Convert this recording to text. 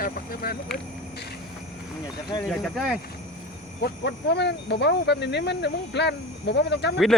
ปักเนื้อไปลุกเลย อย่าจับได้ กดเพราะมันเบาๆแบบนี้มันเดี๋ยวมึงพลันเบาๆไม่ต้องจำ วิทย์เลย.